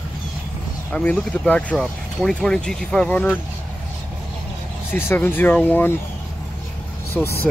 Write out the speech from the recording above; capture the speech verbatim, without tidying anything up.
I mean, look at the backdrop. twenty twenty G T five hundred, C seven Z R one, so sick.